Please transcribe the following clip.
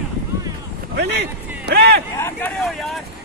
क्या कर रहे हो यार?